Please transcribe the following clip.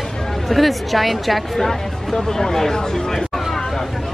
Look at this giant jackfruit.